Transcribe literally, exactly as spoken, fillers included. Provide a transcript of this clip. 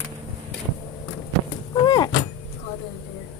What?